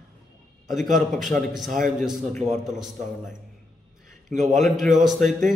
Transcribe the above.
అధికార పక్షానికి సహాయం చేస్తున్నట్లు వార్తలు వస్తూ ఉన్నాయి. ఇంకా వాలంటీర్ వ్యవస్థ అయితే.